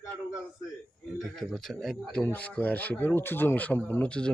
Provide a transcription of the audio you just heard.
দেখতে পাচ্ছেন একদম স্কোয়ার শেপের উঁচু জমি, সম্পূর্ণ উঁচু জমি।